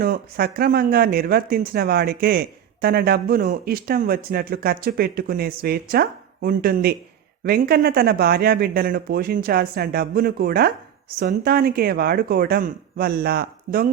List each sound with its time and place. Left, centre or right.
0.0 s speech: right